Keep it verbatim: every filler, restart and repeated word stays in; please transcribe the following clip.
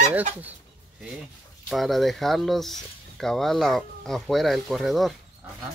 De esos. Sí. Para dejarlos cabal a, afuera del corredor. Ajá.